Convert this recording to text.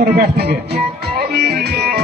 बैठेंगे।